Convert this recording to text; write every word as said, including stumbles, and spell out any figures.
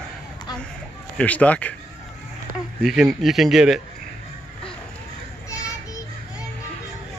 I'm stuck. You're stuck? You can, you can get it.